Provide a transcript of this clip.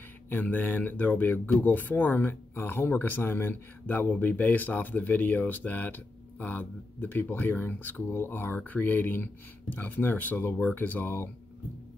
And then there will be a Google Form homework assignment that will be based off the videos that the people here in school are creating from there. So the work is all